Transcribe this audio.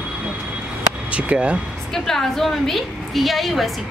ठीक है। इसके प्लाजो में भी किया ही हुआ है।